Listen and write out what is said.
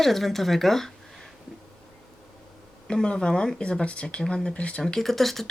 Adwentowego. Namalowałam i zobaczcie, jakie ładne pierścionki. Tylko też to.